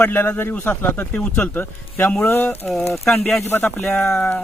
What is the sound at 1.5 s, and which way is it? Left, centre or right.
Speech, left.